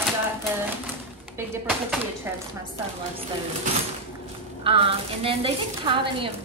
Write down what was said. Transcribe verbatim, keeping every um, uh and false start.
Got the Big Dipper tortilla chips. My son loves those. Um, and then they didn't have any of